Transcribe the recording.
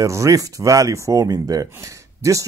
Rift Valley forming there. This